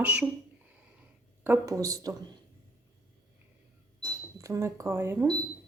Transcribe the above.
Нашу капусту. Вмикаємо.